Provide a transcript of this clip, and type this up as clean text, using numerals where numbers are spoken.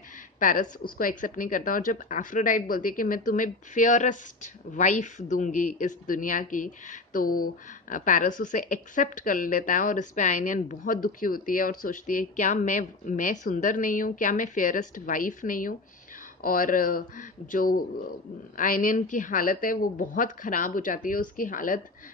Paris उसको accept नहीं करता। और जब एफ्रोडाइट बोलती है कि मैं तुम्हें फेयरेस्ट वाइफ दूंगी इस दुनिया की, तो पेरिस उसे एक्सेप्ट कर लेता है। और इस पर आयनियन बहुत दुखी होती है और सोचती है क्या मैं सुंदर नहीं हूँ, क्या मैं फेयरेस्ट वाइफ नहीं हूँ। और जो आयनियन की हालत है वो बहुत ख़राब हो जाती है, उसकी हालत।